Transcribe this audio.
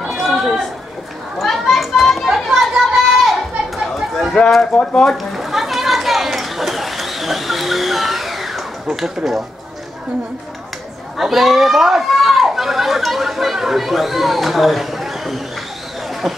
Dobře, pojď, pojď. Jsou sestry, jo? Mhm. Dobrý, pojď!